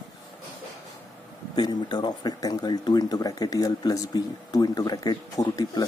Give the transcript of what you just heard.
Perimeter of rectangle 2 into bracket L plus B, 2 into bracket 40 plus.